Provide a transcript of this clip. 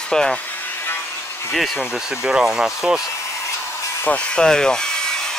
Ставим. Здесь он дособирал насос, поставил.